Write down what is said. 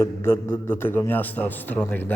Do tego miasta od strony Gdańska.